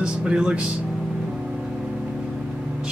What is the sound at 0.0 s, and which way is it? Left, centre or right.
Speech, centre.